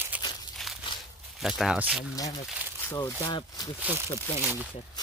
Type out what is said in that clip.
That's the house. I never. So that this is the thing you said.